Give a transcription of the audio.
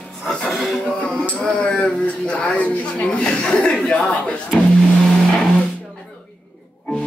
Nein. Ja.